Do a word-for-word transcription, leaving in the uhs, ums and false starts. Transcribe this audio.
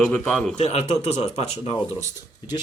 Gruby paluch. Ty, ale to, to zobacz, patrz na odrost. Widzisz?